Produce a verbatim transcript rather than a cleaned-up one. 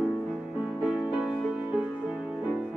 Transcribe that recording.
(no speech)